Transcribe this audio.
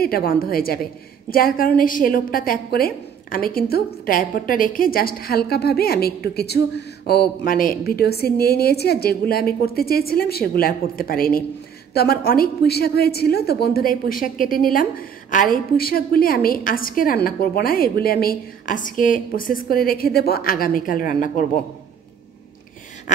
এটা বন্ধ হয়ে যাবে। যার কারণে সে লোভটা ত্যাগ করে আমি কিন্তু ট্রাইপডটা রেখে জাস্ট হালকাভাবে আমি একটু কিছু মানে ভিডিও সিন নিয়ে নিয়েছি, আর যেগুলো আমি করতে চেয়েছিলাম সেগুলো আর করতে পারিনি। তো আমার অনেক পুঁইশাক হয়েছিল, তো বন্ধুরা এই পুঁইশাক কেটে নিলাম। আর এই পুঁইশাকগুলি আমি আজকে রান্না করব না, এগুলি আমি আজকে প্রসেস করে রেখে দেব, আগামীকাল রান্না করব।